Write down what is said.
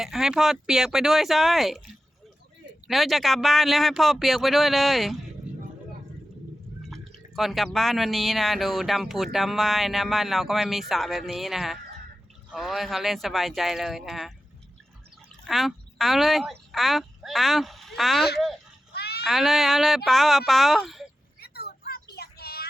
ให้พ่อเปียกไปด้วยซ้อย แล้วจะกลับบ้านแล้วให้พ่อเปียกไปด้วยเลย ก่อนกลับบ้านวันนี้นะดูดำผุดดำว่ายนะ บ้านเราก็ไม่มีสระแบบนี้นะคะ โอ้ยเขาเล่นสบายใจเลยนะคะ เอาเอาเลย เอาเอาเอา เอาเลยเอาเลยเป่าเอาเป่า ตูดพ่อเปียกแล้ว